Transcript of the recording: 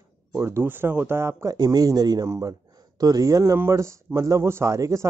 और दूसरा होता है आपका इमेजिनरी नंबर। तो रियल नंबर्स मतलब वो सारे के सारे।